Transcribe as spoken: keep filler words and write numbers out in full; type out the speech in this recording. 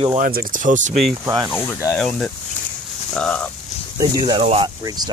Lines like it's supposed to be. Probably an older guy owned it. Uh, they do that a lot, rig stuff.